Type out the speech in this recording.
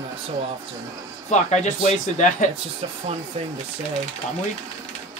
That so often. Fuck, I just wasted that. It's just a fun thing to say. Kamui?